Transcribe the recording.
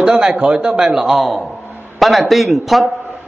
ទៅថ្ងៃក្រោយទៅបែបល្អ ប៉ុន្តែទីបំផុត។